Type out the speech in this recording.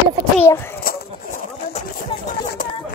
Lo faccio io.